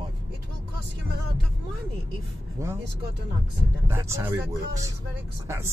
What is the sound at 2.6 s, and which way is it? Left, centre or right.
Speech, centre.